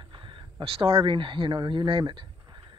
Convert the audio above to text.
starving, you know, you name it.